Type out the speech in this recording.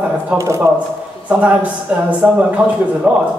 Have talked about. Sometimes someone contributes a lot,